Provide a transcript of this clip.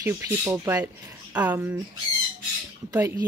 Few people, but